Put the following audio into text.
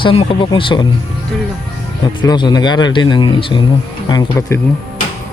Saan mo ka ba kung saan? Tulo. Tatlo. So nag-aral din ang igsoon mo, ang kapatid mo.